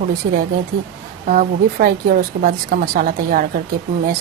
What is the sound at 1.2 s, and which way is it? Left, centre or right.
A woman's voice, right.